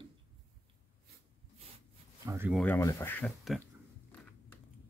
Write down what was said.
Rimuoviamo le fascette.